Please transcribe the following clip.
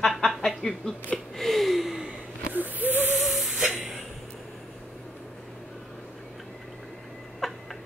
You.